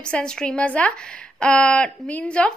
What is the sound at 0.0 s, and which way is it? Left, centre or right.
A woman's voice, centre.